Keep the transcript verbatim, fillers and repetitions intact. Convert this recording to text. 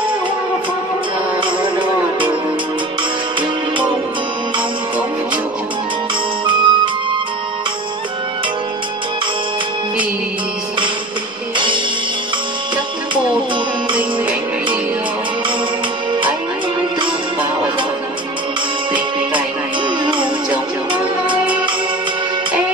Hoa pháo nở nở đường, những mộng hồng không trọn. Vì sao tình anh chắc một mình anh hiểu, anh thương bao rằng tình cảnh dù trong gai.